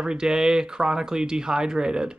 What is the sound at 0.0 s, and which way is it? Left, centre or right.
Speech, right.